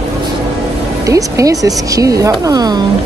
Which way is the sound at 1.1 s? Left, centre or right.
Centre.